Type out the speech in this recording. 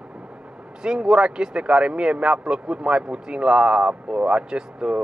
Singura chestie care mie mi-a plăcut mai puțin la acest